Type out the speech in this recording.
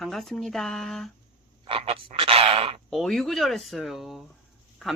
반갑습니다. 반갑습니다. 어이구 잘했어요.